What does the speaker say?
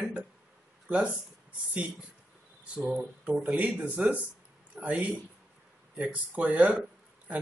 Plus c. So totally this is I x square.